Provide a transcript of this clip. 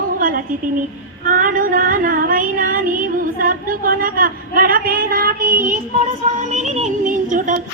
వలచితిమి. ఆడుదానవైనా నీవు సర్దుకొనక గడపే దాటి ఇప్పుడు స్వామిని నిందించుట.